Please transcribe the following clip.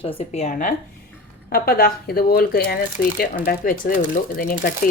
റെസിപ്പിയാണ്. അപ്പോൾ ദാ ഇതുപോലൊക്കെ ഞാൻ സ്വീറ്റ് ഉണ്ടാക്കി വെച്ചതേ ഉള്ളൂ. ഇതിനി കട്ട്.